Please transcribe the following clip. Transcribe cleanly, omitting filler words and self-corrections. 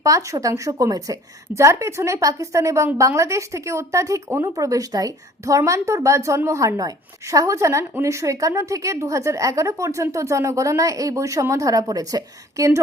5% কমেছে, যার পেছনে পাকিস্তান এবং বাংলাদেশ থেকে অত্যাধিক অনুপ্রবেশ দায়ী, ধর্মান্তর বা জন্মহার নয়। শাহ জানান, 1951 থেকে 2011 পর্যন্ত জনগণনায় এই বৈষম্য ধরা পড়েছে। কেন্দ্র।